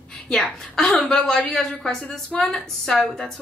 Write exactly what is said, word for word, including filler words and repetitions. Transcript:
Yeah, um, but a lot of you guys requested this one, so that's